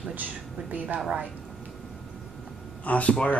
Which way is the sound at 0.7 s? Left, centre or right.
Right.